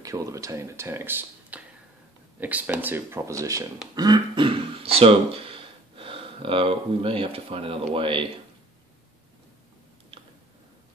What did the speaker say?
Kill the Battanian tanks. Expensive proposition. So we may have to find another way.